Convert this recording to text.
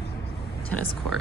Tennis court.